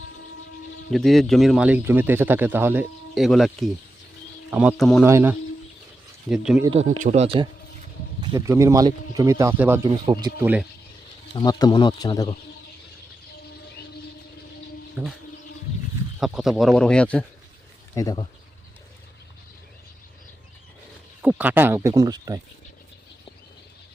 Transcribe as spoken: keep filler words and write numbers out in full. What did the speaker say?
যদি জমির মালিক জমিতে এসে থাকে তাহলে এগুলা কি? আমার তো মনে হয় না যে জমি, এটা এখন ছোটো আছে, যে জমির মালিক জমিতে আসে বা জমির সবজি তোলে, আমার তো মনে হচ্ছে না। দেখো দেখো সব কত বড় বড় হয়ে আছে। এই দেখো, খুব কাটা বেগুন গাছটায়।